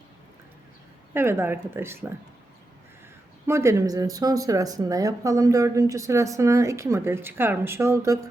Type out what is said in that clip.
Evet arkadaşlar. Modelimizin son sırasında yapalım. Dördüncü sırasına iki model çıkarmış olduk.